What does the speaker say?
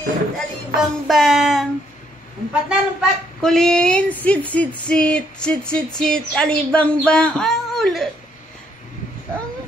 Alibangbang. Lumpat na, lumpat. Kulin, sit, sit, sit, sit, sit, sit, alibangbang. Ah, ulit.